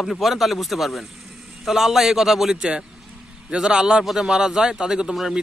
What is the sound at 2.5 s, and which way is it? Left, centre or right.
A man's voice, centre.